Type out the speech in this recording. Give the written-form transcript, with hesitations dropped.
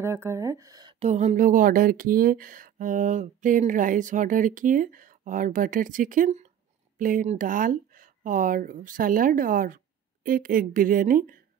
का है। तो हम लोग ऑर्डर किए, plane rice order किए और butter chicken, plane दाल और सलाद और एक एग बिरयानी।